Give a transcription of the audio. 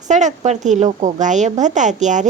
સડક પરથી લોકો ગાયબ હતા ત્યારે.